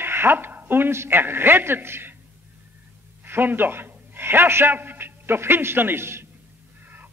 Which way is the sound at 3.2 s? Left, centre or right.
Right.